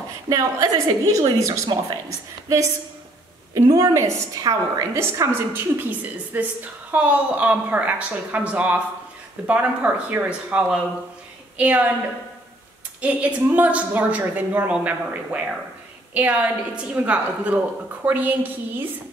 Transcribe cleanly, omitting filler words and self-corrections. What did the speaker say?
Now, as I said, usually these are small things. This enormous tower, and this comes in two pieces. This tall part actually comes off. The bottom part here is hollow, and it's much larger than normal MemoryWare. And it's even got like little accordion keys.